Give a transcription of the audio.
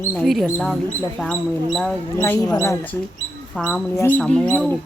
Night எல்லாம் வீட்டில் எல்லா ரிலேஷனும் வர வச்சு ஃபேமிலியாக செம்மையாக ரெடி.